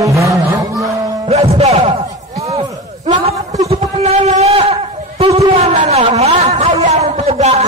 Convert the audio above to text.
Respon. Nah, tujuanana mah hayang boga.